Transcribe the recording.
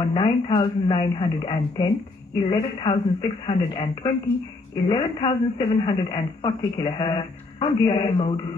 On 9910, 11,620, 11,740 kilohertz on DRM mode.